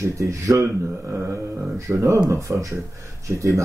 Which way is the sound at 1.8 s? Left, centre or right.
Right.